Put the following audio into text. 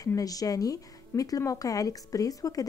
مجاني مثل موقع علي اكسبريس. وكذلك.